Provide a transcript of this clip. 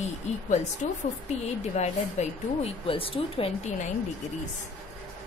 Equals to 58 divided by 2 equals to 29 degrees.